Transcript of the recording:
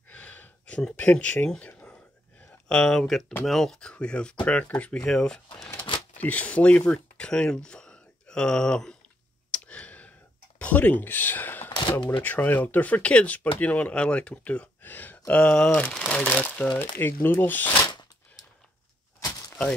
from pinching. We got the milk, we have crackers, we have these flavored kind of puddings I'm going to try out. They're for kids, but you know what? I like them too. I got egg noodles. I